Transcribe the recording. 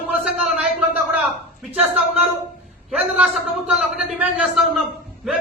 కుల సంఘాల నాయకులంతా కూడా విచ్చేస్తా ఉన్నారు. కేంద్ర రాష్ట్ర ప్రభుత్వాలు ఒకటే డిమాండ్ చేస్తా ఉన్నాం.